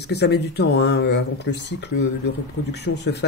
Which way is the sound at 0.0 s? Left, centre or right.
Left.